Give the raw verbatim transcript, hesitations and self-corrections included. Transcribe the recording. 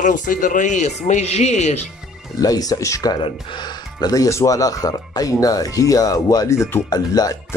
سيد الرئيس ما يجيش. ليس إشكالا. لدي سؤال آخر، أين هي والدة اللات؟